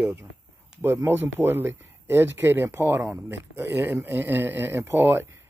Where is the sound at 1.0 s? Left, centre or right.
Right.